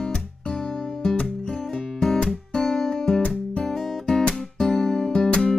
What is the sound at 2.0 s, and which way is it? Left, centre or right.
Music, centre.